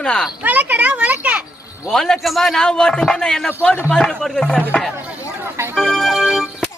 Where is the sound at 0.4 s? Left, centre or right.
Right.